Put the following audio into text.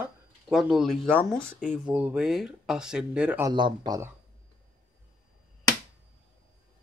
Quando ligamos e volver a acender a lâmpada.